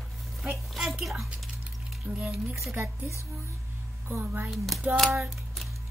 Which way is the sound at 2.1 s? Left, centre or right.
Right.